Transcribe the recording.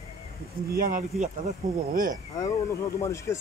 İkinci yanar 2 dakikada çözer, değil. Ha, ondan sonra duman işi keser.